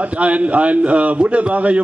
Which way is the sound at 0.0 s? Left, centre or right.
Right.